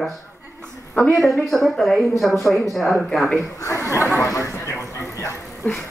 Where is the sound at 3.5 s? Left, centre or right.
Left.